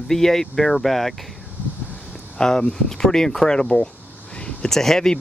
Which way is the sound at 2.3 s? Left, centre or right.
Centre.